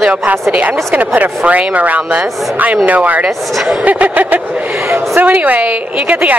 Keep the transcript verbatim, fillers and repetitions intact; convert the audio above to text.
The opacity. I'm just gonna put a frame around this. I am no artist. So anyway, you get the